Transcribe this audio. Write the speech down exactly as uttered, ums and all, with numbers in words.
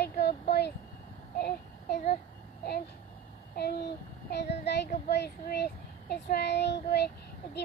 Lego boys and and and and, and the Lego boys race is running away.